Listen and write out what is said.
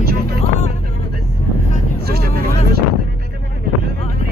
そしてこのハの字型の建物の裏の通り。